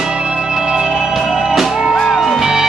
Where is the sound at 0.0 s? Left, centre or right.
Centre.